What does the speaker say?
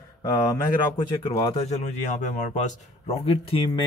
मैं अगर आपको चेक करवाता चलूँ जी, यहाँ पे हमारे पास रॉकेट थीम में।